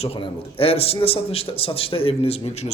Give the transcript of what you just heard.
Çox önəmlidir. Əgər sizin də satışda eviniz, mülkünüz.